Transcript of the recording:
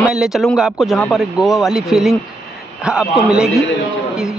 मैं ले चलूँगा आपको जहाँ पर गोवा वाली फीलिंग आपको मिलेगी।